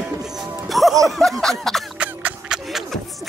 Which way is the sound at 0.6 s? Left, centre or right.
Centre.